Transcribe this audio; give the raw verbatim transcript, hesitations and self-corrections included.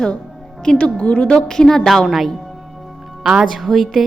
কিন্তু গুরুদক্ষিণা দাও নাই। আজ হইতে।